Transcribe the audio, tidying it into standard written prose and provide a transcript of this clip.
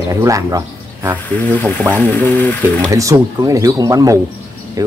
Hiếu làm rồi ha, chứ Hiếu không có bán những cái kiểu mà hên xui, có nghĩa là Hiếu không bán mù. Hiếu.